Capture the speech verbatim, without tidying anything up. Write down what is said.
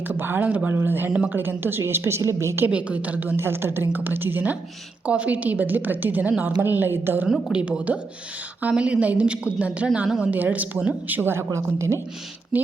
ಭಾಳ ಅಂದ್ರೆ ಭಾಳ ಒಳ್ಳೇದು. ಹೆಣ್ಣು ಮಕ್ಕಳಿಗಂತೂ ಎಸ್ಪೆಷಲಿ ಬೇಕೇ ಬೇಕು ಈ ಥರದ್ದು ಒಂದು ಹೆಲ್ತ್ ಡ್ರಿಂಕ್ ಪ್ರತಿದಿನ. ಕಾಫಿ ಟೀ ಬದಲು ಪ್ರತಿದಿನ ನಾರ್ಮಲ್ ಇದ್ದವ್ರೂ ಕುಡಿಬೋದು. ಆಮೇಲೆ ಇದನ್ನ ಐದು ನಿಮಿಷ ಕುದ್ದ ನಂತರ ನಾನು ಒಂದು ಎರಡು ಸ್ಪೂನು ಶುಗರ್ ಹಾಕ್ಕೊಳಕ್ಕೆ ಕುಂತೀನಿ. ನೀವು.